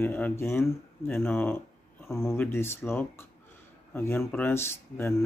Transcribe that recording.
Again, then remove it this lock, again press, then.